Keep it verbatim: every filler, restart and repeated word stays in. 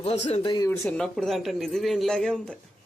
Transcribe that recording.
Bus అంటే ఈవిడ చిన్నప్పుడు అంటే ఇది వెండిలాగే ఉంది.